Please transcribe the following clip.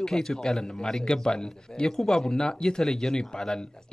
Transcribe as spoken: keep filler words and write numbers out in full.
ከኢትዮጵያ ልንማር ይገባል። የኩባ ቡና የተለየ ነው ይባላል።